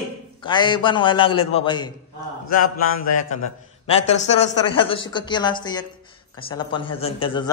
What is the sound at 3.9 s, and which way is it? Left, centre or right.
A man's voice, centre.